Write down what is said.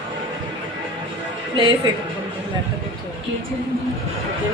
Place ఎత్తుకుంటుంది అట్ట కూర్చో.